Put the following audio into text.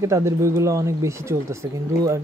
তাদের বইগুলো অনেক বেশি চলতেছে, কিন্তু।